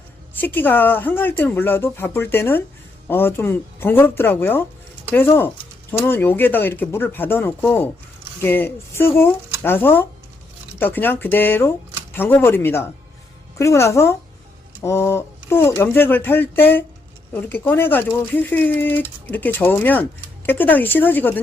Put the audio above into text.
씻기가 한가할 때는 몰라도 바쁠 때는 좀 번거롭더라고요. 그래서 저는 여기에다가 이렇게 물을 받아놓고 이렇게 쓰고 나서 그냥 그대로 담궈 버립니다. 그리고 나서 또 염색을 탈 때 이렇게 꺼내 가지고 휙휙 이렇게 저으면 깨끗하게 씻어지거든요.